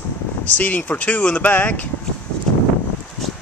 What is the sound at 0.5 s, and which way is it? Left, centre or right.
Speech, left.